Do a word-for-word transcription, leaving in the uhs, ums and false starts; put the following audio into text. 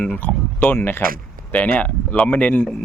ของต้นนะครับ แต่เนี่ยเราไม่ได้